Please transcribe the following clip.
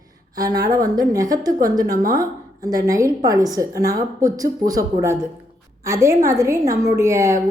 அதனால் வந்து நகத்துக்கு வந்து நம்ம அந்த நெயில் பாலிஷு நகைப்பூச்சு பூசக்கூடாது. அதே மாதிரி நம்முடைய.